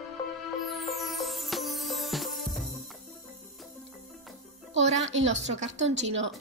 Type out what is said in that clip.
Ora il nostro cartoncino